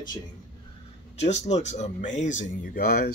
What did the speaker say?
Just looks amazing, you guys.